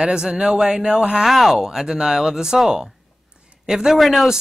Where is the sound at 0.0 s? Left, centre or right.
Right.